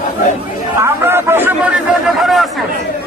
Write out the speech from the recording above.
আমরা বসে পড়ি যে যেখানে আছি।